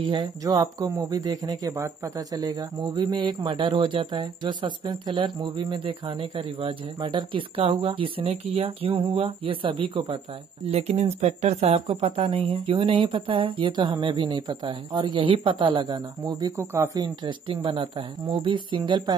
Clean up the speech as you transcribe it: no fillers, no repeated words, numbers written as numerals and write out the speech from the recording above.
है जो आपको मूवी देखने के बाद पता चलेगा। मूवी में एक मर्डर हो जाता है जो suspense thriller movie में दिखाने का रिवाज है। मर्डर किसका हुआ, किसने किया, क्यों हुआ, ये सभी को पता है, लेकिन इंस्पेक्टर साहब को पता नहीं है। क्यों नहीं पता है ये तो हमें भी नहीं पता है, और यही पता लगाना मूवी को काफी इंटरेस्टिंग बनाता है। Movie single.